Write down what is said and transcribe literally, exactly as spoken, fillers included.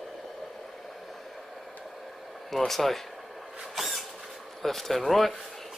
Nice, eh? Left and right.